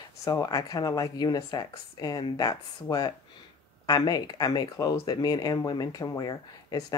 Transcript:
So I kind of like unisex, and that's what I make. I make clothes that men and women can wear. It's